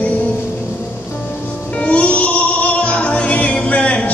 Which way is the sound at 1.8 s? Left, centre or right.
Left.